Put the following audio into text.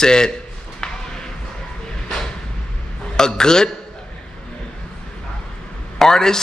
Said a good artist.